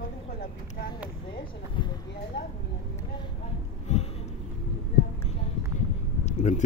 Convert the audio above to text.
קודם כל הביתן הזה שאנחנו נגיע אליו, אבל אני אומרת רק שזה הביתן.